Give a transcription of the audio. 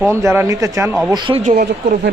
Phone যারা নিতে চান অবশ্যই যোগাযোগ করে ফেলুন।